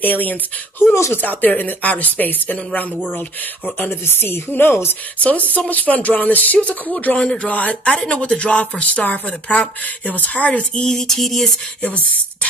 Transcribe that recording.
Aliens. Who knows what's out there in the outer space and around the world or under the sea? Who knows? So this is so much fun drawing this. She was a cool drawing to draw. I didn't know what to draw for Star for the prompt. It was hard. It was easy, tedious. It was